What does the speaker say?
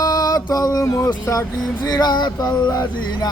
মুস্তাকিম সিরাতাল লাযিনা।